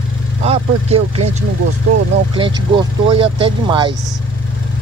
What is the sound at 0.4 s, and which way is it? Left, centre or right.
Speech, centre.